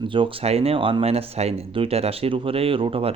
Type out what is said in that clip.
যোগ sine A one minus sine A, দুইটা রাশির উপরেই রুট ওভার।